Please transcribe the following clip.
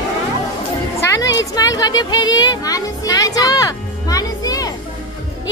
सानो स्माइल गरिदियो फेरि। मानुसी। कान्छो। मानुसी।